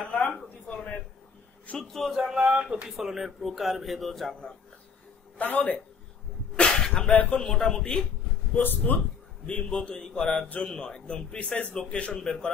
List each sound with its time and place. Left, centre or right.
0.1 s a sound: left
1.8 s a man's voice: centre
2.0 s a sound: centre
2.4 s speech: right
3.0 s a man's voice: centre
5.4 s a man's voice: left
6.5 s a sound: centre
7.1 s speech: left
7.3 s a man's voice: centre
8.5 s speech: left
9.5 s a man's voice: centre
12.1 s a man's voice: centre